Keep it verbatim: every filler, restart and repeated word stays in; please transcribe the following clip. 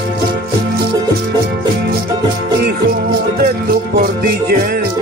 Hijo de tu cordillera.